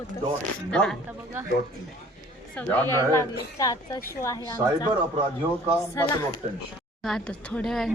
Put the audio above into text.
तर आता बघा, सगळे यायला लागले. 4चा शो आहे आमचा. साइबर अपराधियों का मत लो टेंशन. आता थोड्या वेळाने.